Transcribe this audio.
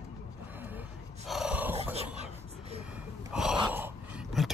Oh,